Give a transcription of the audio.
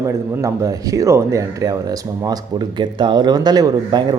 எடுக்கும்போது நம்ம ஹீரோ வந்து என்ட்ரி ஆகிறார். சும்மா மாஸ்க் போட்டு கெத்தாக அவர் வந்தாலே ஒரு பயங்கர.